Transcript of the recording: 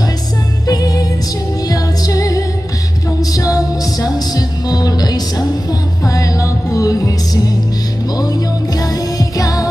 在身邊轉又轉，風中賞雪，霧裏賞花，快樂迴旋，無用計較。